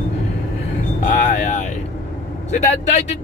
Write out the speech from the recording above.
Ai, ai. C'est la deuil de.